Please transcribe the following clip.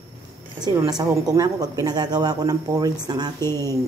Kasi nung nasa Hong Kong ako, pag pinagagawa ko ng porridge ng aking